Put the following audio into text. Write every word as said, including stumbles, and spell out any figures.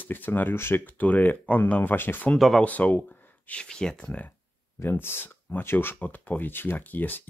Z tych scenariuszy, które on nam właśnie fundował, są świetne. Więc macie już odpowiedź, jaki jest.